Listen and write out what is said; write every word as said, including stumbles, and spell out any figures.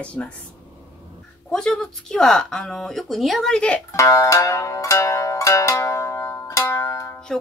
します。荒城の月は、あの、よく煮上がりで紹